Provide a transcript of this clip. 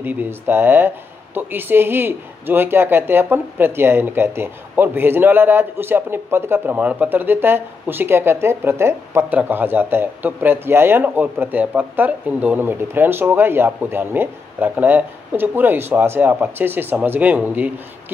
भेजता है तो इसे ही जो है क्या कहते हैं अपन, प्रत्यायन कहते हैं। और भेजने वाला राज्य उसे अपने पद का प्रमाण पत्र देता है, उसे क्या कहते हैं, प्रत्यय पत्र कहा जाता है। तो प्रत्यायन और प्रत्यय पत्र इन दोनों में डिफरेंस होगा, ये आपको ध्यान में रखना है। मुझे पूरा विश्वास है आप अच्छे से समझ गए होंगे।